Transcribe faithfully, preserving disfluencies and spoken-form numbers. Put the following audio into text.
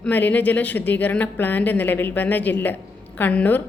മലിനജല ശുദ്ധീകരണ പ്ലാന്റ് നിലവിൽ വന്ന ജില്ല? കണ്ണൂർ.